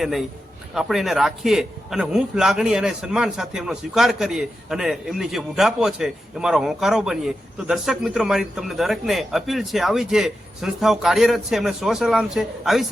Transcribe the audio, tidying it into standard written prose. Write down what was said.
નહીં, આપણે એને રાખીએ અને હૂંફ, લાગણી અને સન્માન સાથે એમનો સ્વીકાર કરીએ અને એમની જે બુઢાપો છે એ મારો હોંકારો બનીએ. તો દર્શક મિત્રો, મારી તમને દરેકને અપીલ છે, આવી જે સંસ્થાઓ કાર્યરત છે એમને સો સલામ છે. આવી.